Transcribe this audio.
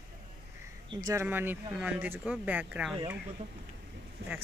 Germany मन्दिरको background.